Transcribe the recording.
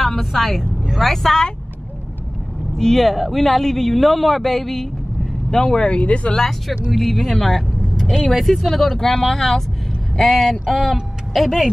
Messiah. Yeah. Right, Cy? Yeah, we're not leaving you no more, baby. Don't worry. This is the last trip we leaving him at. Anyways, he's gonna go to grandma's house. And, hey, babe.